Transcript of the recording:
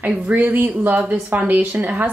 I really love this foundation. It has